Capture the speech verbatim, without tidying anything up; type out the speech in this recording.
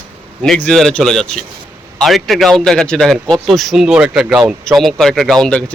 Next ডিজাইনে চলে যাচ্ছি। আরেকটা গ্রাউন্ড দেখাচ্ছি, দেখেন কত সুন্দর একটা গ্রাউন্ড, চমৎকার একটা গ্রাউন্ড দেখাচ্ছি।